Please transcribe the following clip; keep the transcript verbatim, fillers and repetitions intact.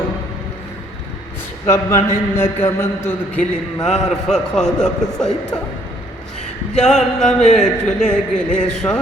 রব্বানা ইন্নাকা মান তুদখিলিন নার ফাকাদ আখজাইতা, জাহান্নামে চলে গেলে।